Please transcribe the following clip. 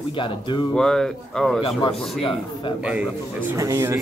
We got a dude. What? Oh, it's a receipt. Hey, it's a receipt.